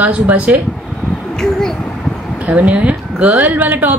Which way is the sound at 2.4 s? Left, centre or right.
Centre.